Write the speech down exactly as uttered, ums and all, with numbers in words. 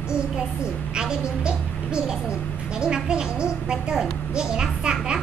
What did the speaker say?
E ke C. Ada bintik B dekat sini. Jadi maka yang ini betul. Dia ialah subgraph.